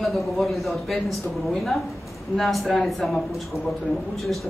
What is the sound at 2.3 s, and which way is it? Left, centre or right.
Speech, centre.